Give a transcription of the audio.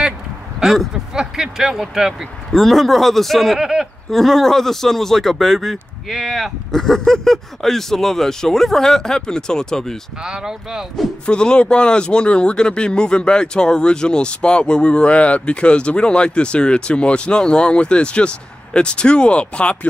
That's the fucking Teletubby. Remember how the sun was like a baby? Yeah. I used to love that show. Whatever happened to Teletubbies? I don't know. For the little brown eyes wondering, we're going to be moving back to our original spot where we were at because we don't like this area too much. Nothing wrong with it. It's just, it's too populated.